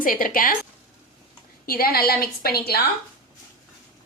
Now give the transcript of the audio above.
சேர்த்துருக்கேன். இதை நல்லா மிக்ஸ் பண்ணிக்கலாம்.